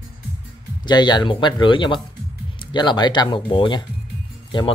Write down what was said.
Dây dài là 1,5 m nha bác. Giá là 700 một bộ nha. Dây.